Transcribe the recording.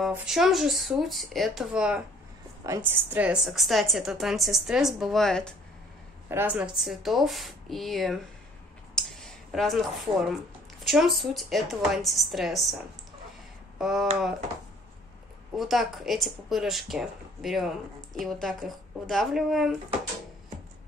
В чем же суть этого антистресса? Кстати, этот антистресс бывает разных цветов и разных форм. В чем суть этого антистресса? Вот так эти пупырышки берем и вот так их выдавливаем.